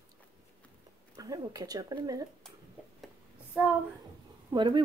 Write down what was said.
All right, we'll catch up in a minute. So, what are we